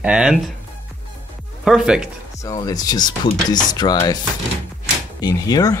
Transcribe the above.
And perfect. So let's just put this drive in here.